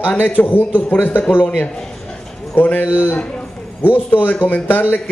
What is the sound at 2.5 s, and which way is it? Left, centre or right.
A man's voice, left.